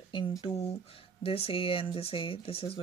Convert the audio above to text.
Into this A and this A, this is going